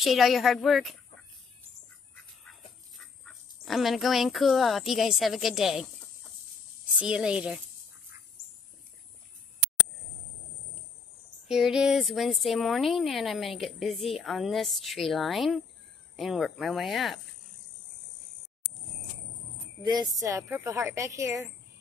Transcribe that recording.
Appreciate all your hard work. I'm going to go in and cool off. You guys have a good day. See you later. Here it is, Wednesday morning, and I'm going to get busy on this tree line and work my way up. This purple heart back here